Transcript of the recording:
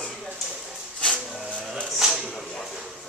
Let's see.